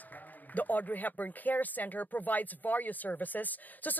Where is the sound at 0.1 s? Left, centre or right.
Left.